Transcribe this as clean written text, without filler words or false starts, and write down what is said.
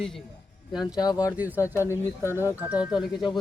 यांच्या वाढदिवसाच्या निमित्तानं खटाव तालुक्याच्या.